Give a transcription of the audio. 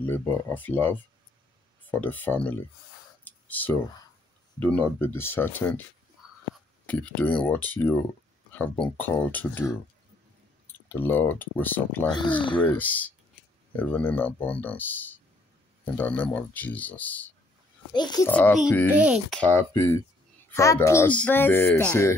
Labor of love for the family. So do not be disheartened. Keep doing what you have been called to do. The Lord will supply His grace even in abundance. In the name of Jesus. Make it be big. Happy Father's Day. Say.